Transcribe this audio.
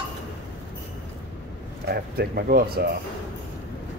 I have to take my gloves off.